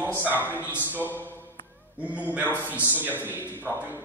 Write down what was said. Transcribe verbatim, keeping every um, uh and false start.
Sarà previsto un numero fisso di atleti, proprio.